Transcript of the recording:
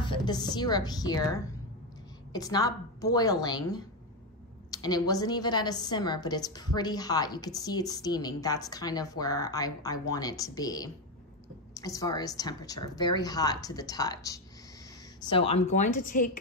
The syrup here, it's not boiling and it wasn't even at a simmer, but it's pretty hot. You could see it steaming. That's kind of where I want it to be as far as temperature, very hot to the touch. So I'm going to take